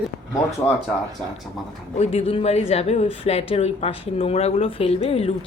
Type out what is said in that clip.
বছর, আচ্ছা আচ্ছা আচ্ছা, মাথা ঠান্ডা। ওই দিদুন বাড়ি যাবে, ওই ফ্ল্যাটের ওই পাশের নোংরাগুলো ফেলবে, ওই।